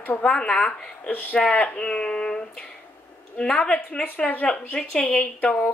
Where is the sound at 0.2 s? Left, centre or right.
Centre.